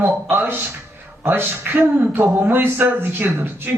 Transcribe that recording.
Aşk, aşkın tohumu ise zikirdir. Çünkü